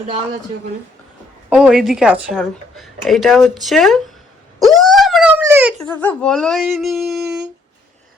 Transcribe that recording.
ডাল আছে ওখানে। ও, এইদিকে আছে আরো। এইটা হচ্ছে, ও আমার অমলেট, এটা তো বলোইনি।